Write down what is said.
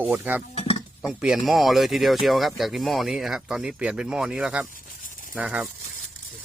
อดครับ ต้องเปลี่ยนหม้อเลยทีเดียวเชียวครับ จากที่หม้อนี้นะครับ ตอนนี้เปลี่ยนเป็นหม้อนี้แล้วครับ นะครับ